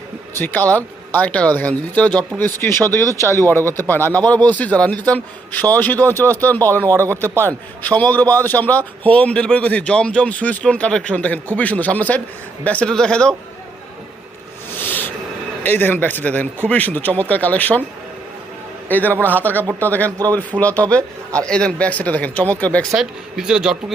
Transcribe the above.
সেই কালার আরেকটা কালার দেখেন। যদি চাইলে ঝটপট স্ক্রিনশট দিয়ে কিন্তু চাইলে অর্ডার করতে পারেন। আমি আবারও বলছি, যারা নিতে চান সরাসরি দোকান চলে আসতে পারেন বা অনলাইন অর্ডার করতে পারেন। সমগ্র বাংলাদেশে আমরা হোম ডেলিভারি করছি। জমজম Swiss loan collection দেখেন, খুবই সুন্দর। সামনের সাইড, ব্যাক সাইডে দেখাই দাও। এই দেখেন, ব্যাক সাইডে দেখেন, খুবই সুন্দর চমৎকার কালেকশন। এই দেখেন, আপনার হাতার কাপড়টা দেখেন, পুরোপুরি ফুল হাত হবে। আর এই দেখেন, ব্যাক সাইডে দেখেন, চমৎকার ব্যাক সাইড। নিচে ঝটপট।